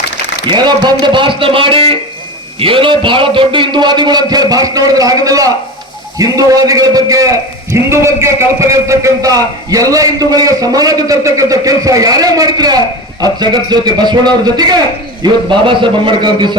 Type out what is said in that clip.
ಏನೋ ಬಂದು ಭಾಷಣ ಮಾಡಿ ಏನೋ ಬಹಳ ದೊಡ್ಡ ಹಿಂದೂವಾದಿಗಳು ಅಂತ ಹೇಳಿ ಭಾಷಣ ಮಾಡಿದ್ರೆ ಆಗೋದಿಲ್ಲ. ಹಿಂದೂವಾದಿಗಳ ಬಗ್ಗೆ, ಹಿಂದೂ ಬಗ್ಗೆ ಕಲ್ಪನೆ ಇರ್ತಕ್ಕಂಥ ಎಲ್ಲ ಹಿಂದೂಗಳಿಗೆ ಸಮಾನತೆ ತರ್ತಕ್ಕಂಥ ಕೆಲಸ ಯಾರೇ ಮಾಡಿದ್ರೆ ಆ ಜಗತ್ ಜ್ಯೋತಿ ಬಸವಣ್ಣವ್ರ ಜೊತೆಗೆ ಇವತ್ತು ಬಾಬಾ ಸಾಹೇಬ್ ಅಂಬೇಡ್ಕರ್.